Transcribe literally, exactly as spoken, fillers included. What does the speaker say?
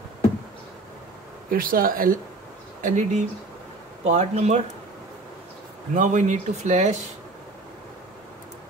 It's a L E D part number. Now we need to flash.